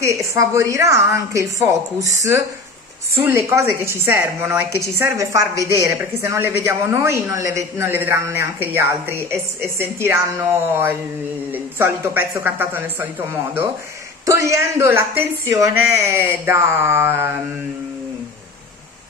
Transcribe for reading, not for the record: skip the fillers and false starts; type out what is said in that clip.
Che favorirà anche il focus sulle cose che ci servono e che ci serve far vedere, perché se non le vediamo noi non le vedranno neanche gli altri e sentiranno il solito pezzo cantato nel solito modo, togliendo l'attenzione da